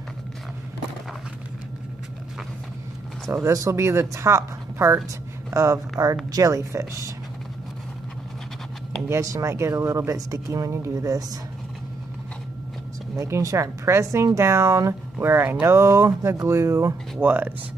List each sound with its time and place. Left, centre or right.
3.3 s speech: right
9.1 s speech: right
13.2 s speech: right
17.2 s speech: right